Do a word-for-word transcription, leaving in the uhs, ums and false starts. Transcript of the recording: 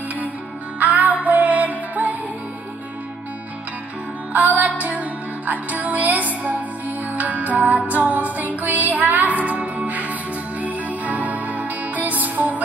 I went away. All I do, I do is love you, and I don't think we have to be this forever.